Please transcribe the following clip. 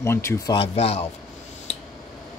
125 valve.